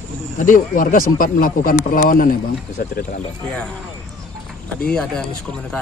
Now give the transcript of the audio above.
Tadi warga sempat melakukan perlawanan ya, Bang? Bisa ceritakan, Bang? Ya. Tadi ada miskomunikasi.